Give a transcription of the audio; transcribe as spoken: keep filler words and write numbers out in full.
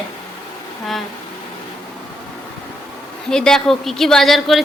হ্যাঁ, এই দেখো কি কি বাজার করে।